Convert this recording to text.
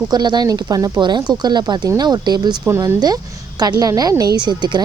குக்கரில் தான் இன்றைக்கி பண்ண போகிறேன். குக்கரில் பார்த்தீங்கன்னா ஒரு டேபிள் ஸ்பூன் வந்து கடலெண்ணெய், நெய் சேர்த்துக்கிறேன்.